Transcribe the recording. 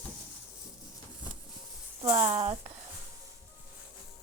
Fuck.